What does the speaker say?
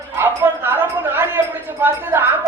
அப்ப நரம்பு நாடிய பிடிச்சு பார்த்து.